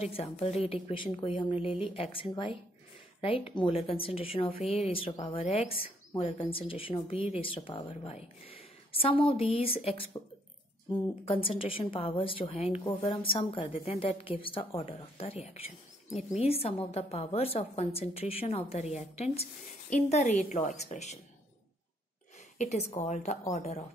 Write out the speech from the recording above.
Example, rate equation कोई हमने ले ली x and y, right? Molar concentration of A raised to power x, molar concentration of B raised to power y. Sum of these concentration powers जो है, इनको अगर हम सम कर देते हैं, that gives the order of the reaction. It means sum of the powers of concentration of the reactants in the rate law expression. It is called the order of